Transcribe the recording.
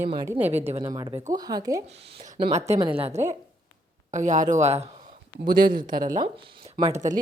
ಮಾಡಿ ನೈವೇದ್ಯವನ್ನು ಮಾಡಬೇಕು. ಹಾಗೆ ನಮ್ಮ ಅತ್ತೆ ಮನೇಲಾದರೆ ಯಾರು ಬುಧೇವ್ರು ಇರ್ತಾರಲ್ಲ ಮಠದಲ್ಲಿ.